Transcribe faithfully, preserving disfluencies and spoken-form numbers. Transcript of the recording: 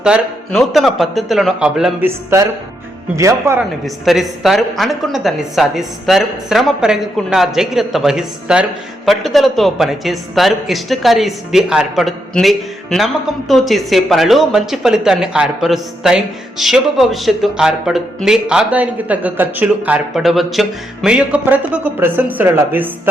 నూతన పద్ధతులను అవలంబిస్తారు. వ్యాపారాన్ని విస్తరిస్తారు. అనుకున్న దాన్ని సాధిస్తారు. శ్రమ పెరగకుండా జాగ్రత్త వహిస్తారు. పట్టుదలతో పనిచేస్తారు. ఇష్టకార్య సిద్ధి ఏర్పడుతుంది. నమ్మకంతో చేసే పనులు మంచి ఫలితాన్ని ఏర్పరుస్తాయి. శుభ భవిష్యత్తు ఏర్పడుతుంది. ఆదాయానికి తగ్గ ఖర్చులు ఏర్పడవచ్చు. మీ యొక్క ప్రతిభకు ప్రశంసలు లభిస్తాయి.